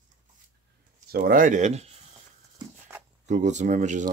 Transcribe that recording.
So what I did, Googled some images